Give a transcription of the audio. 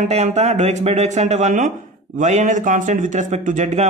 అంటే ఎంత? Do X by do X అంటే 1, వై అనేది constant with respect to జెడ్గా.